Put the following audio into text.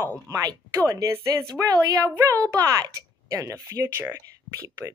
Oh my goodness, it's really a robot! In the future, people